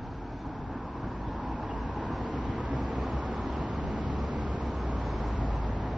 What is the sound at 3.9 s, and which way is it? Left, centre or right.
Vehicle, right.